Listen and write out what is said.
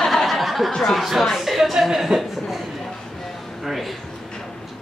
Drop mic. All right.